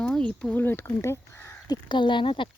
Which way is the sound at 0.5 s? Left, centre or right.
Left.